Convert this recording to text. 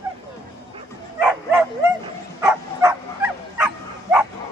(no speech)